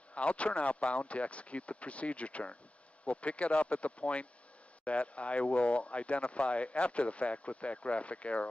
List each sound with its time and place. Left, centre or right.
0.1 s speech: left